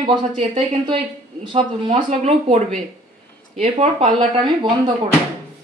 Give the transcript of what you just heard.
বসাচ্ছি, এতেই কিন্তু এই সব মশলাগুলোও পড়বে। এরপর পাল্লাটা আমি বন্ধ করে দেবো।